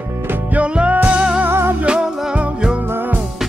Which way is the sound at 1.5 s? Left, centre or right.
Right.